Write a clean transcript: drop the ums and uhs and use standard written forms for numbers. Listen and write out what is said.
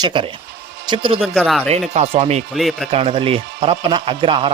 ವೀಕ್ಷಕರೇ, ಚಿತ್ರದುರ್ಗದ ರೇಣುಕಾಸ್ವಾಮಿ ಕೊಲೆ ಪ್ರಕರಣದಲ್ಲಿ ಪರಪ್ಪನ ಅಗ್ರಹಾರ.